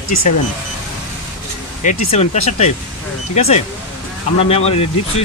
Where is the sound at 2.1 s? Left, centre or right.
Centre.